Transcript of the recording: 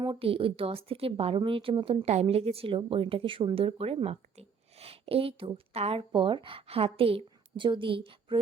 মোটামুটি ওই 10 থেকে 12 মিনিটের মতন টাইম লেগেছিলো পনিরটাকে সুন্দর করে মাখতে। এই তো, তারপর হাতে যদি।